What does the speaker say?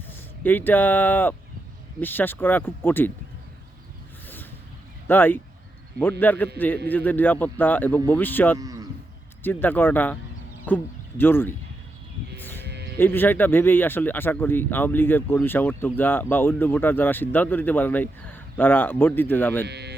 এইটা বিশ্বাস করা খুব কঠিন। তাই ভোট দেওয়ার ক্ষেত্রে নিজেদের নিরাপত্তা এবং ভবিষ্যৎ চিন্তা করাটা খুব জরুরি। এই বিষয়টা ভেবেই আসলে আশা করি আওয়ামী লীগের কর্মী সমর্থক যা বা অন্য ভোটার যারা সিদ্ধান্ত নিতে পারে নাই তারা ভোট দিতে যাবেন।